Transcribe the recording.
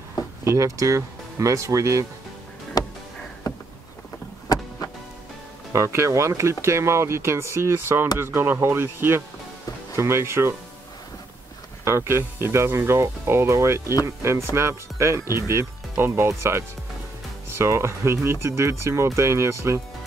You have to mess with it. Okay, one clip came out, you can see, so I'm just gonna hold it here to make sure, okay, it doesn't go all the way in and snaps, and it did on both sides. So you need to do it simultaneously.